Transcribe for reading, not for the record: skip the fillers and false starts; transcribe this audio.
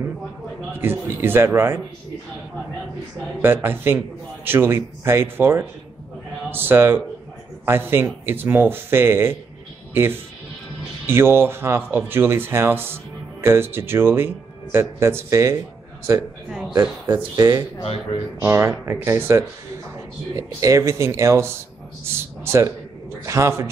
Is that right? But I think Julie paid for it. So I think it's more fair if your half of Julie's house goes to Julie. That's fair. So that's fair. I agree. All right. Okay. So everything else, so half of